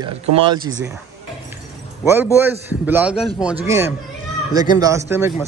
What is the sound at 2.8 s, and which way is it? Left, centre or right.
A man's voice, centre.